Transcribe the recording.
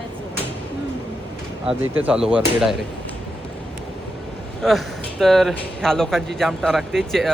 आज इथे चालू वरती डायरेक्ट. तर ह्या लोकांची जाम टाकते.